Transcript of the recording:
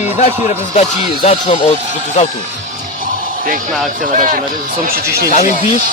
Nasi reprezentanci zaczną od rzutu z autu. Piękna akcja na razie, są przyciśnięci. Kamil Pisz.